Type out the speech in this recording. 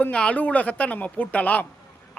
அலுவலகத்தை நம்ம பூட்டலாம்.